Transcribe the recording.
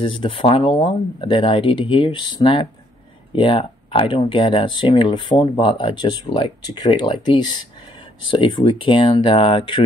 This is the final one that I did here, Snapp. Yeah, I don't get a similar font, but I just like to create like this. So if we can create.